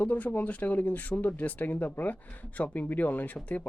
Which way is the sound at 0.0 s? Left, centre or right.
Left.